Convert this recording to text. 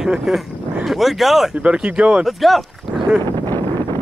We're going. You better keep going. Let's go.